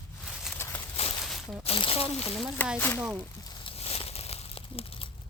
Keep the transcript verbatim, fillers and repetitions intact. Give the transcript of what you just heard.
ข้อยอ่อนซ้อนก็เลยมาถ่ายพี่น้อง